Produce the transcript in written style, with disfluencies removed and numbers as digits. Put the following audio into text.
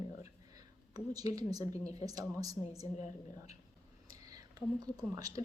Bu cildimize bir nefes almasına izin vermiyor. Pamuklu kumaşta.